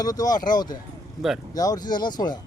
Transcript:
आलो तेव्हा 18 होत्या. यावर्षी झाल्या 16.